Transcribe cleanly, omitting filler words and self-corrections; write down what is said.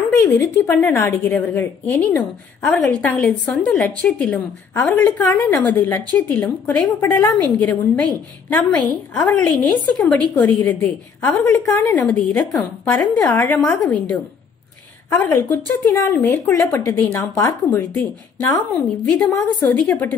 அன்பை விருத்தி பண்ண நாடுகிறவர்கள். எனினும் அவர்கள் தங்களது சொந்த லட்சியத்திலும் அவர்களுக்கான நமது லட்சியத்திலும் குறைவுபடலாம் என்கிற உண்மை நம்மை அவர்களை நேசிக்கும்படி கோருகிறது. அவர்களுக்கான நமது இரக்கம் பரந்து ஆழமாக வேண்டும். அவர்கள் குற்றத்தினால் மேற்கொள்ளப்பட்டதை நாம் பார்க்கும் பொழுது நாமும் இவ்விதமாக சோதிக்கப்பட்டு